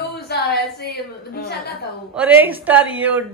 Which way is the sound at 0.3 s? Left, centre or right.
Left.